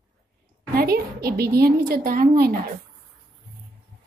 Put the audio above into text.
नारियो, ये बिरयानी जो दाणो आहे नारो।